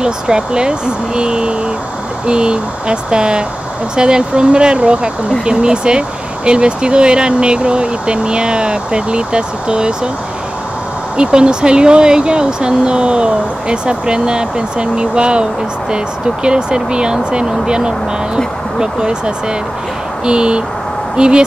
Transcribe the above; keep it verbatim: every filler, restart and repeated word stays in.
Los strapless y, y hasta, o sea, de alfombra roja, como quien dice. El vestido era negro y tenía perlitas y todo eso. Y cuando salió ella usando esa prenda, pensé en mí: "Wow, este, si tú quieres ser Beyoncé en un día normal, lo puedes hacer". Y, y vi.